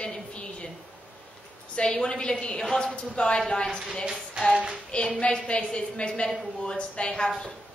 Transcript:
Infusion. So you want to be looking at your hospital guidelines for this. In most places, most medical wards, they have